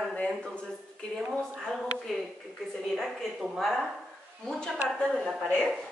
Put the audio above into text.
Entonces queríamos algo que se viera que tomara mucha parte de la pared.